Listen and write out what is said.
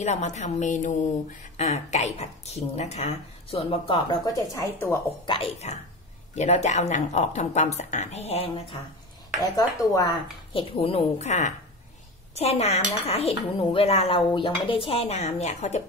เรามาทำเมนู ไก่ผัดขิงนะคะ ส่วนประกอบเราก็จะใช้ตัวอกไก่ค่ะ เดี๋ยวเราจะเอาหนังออกทำความสะอาดให้แห้งนะคะ แล้วก็ตัวเห็ดหูหนูค่ะ แช่น้ำนะคะ เห็ดหูหนูเวลาเรายังไม่ได้แช่น้ำเนี่ยเขาจะ